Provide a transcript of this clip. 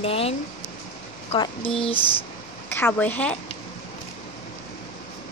Then got this cowboy hat.